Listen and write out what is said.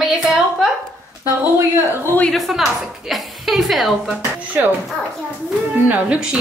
Je even helpen? Dan rol je er vanaf. Even helpen. Zo. Nou, Luxie.